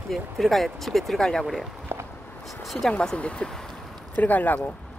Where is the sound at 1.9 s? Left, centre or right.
Right.